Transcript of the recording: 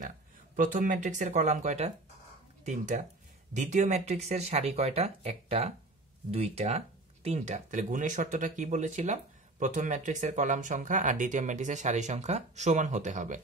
না। প্রথম ম্যাট্রিক্সের কলাম কয়টা? তিনটা। দ্বিতীয় ম্যাট্রিক্সের সারি কয়টা? একটা, দুইটা, তিনটা। তাহলে গুণের শর্তটা কি বলেছিলাম? প্রথম ম্যাট্রিক্সের কলাম সংখ্যা আর দ্বিতীয় ম্যাট্রিক্সের সারি সংখ্যা সমান হতে হবে।